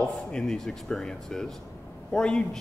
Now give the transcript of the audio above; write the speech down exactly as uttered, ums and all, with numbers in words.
In these experiences, or are you